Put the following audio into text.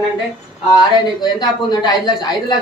అంటే అరే నీకు ఎంత అప్పు ఉందంటే 5 లక్షలు. 5 లక్షలు.